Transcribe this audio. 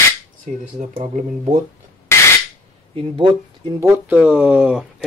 See, this is the problem in both.